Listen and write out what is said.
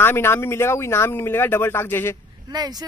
इनाम भी मिलेगा, वो इनाम नहीं मिलेगा डबल टाक जैसे। नहीं।